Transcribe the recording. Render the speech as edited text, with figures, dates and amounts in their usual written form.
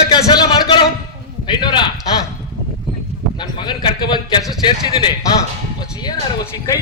ಕೆಲಸ ಎಲ್ಲ ಮಾಡ್ಕೊಳ್ಳೋ. 500. ಹಾ. ನನ್ ಮಗನ್ ಕರ್ಕೊಂಡ್ಬಂದ್ ಕೆಲಸ ಸೇರ್ಸಿದೀನಿ. ಹಾ. ಏನಾರ ಒಸಿ ಕೈ.